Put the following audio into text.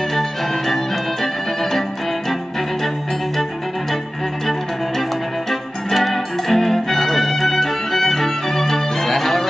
I don't know. Is that how it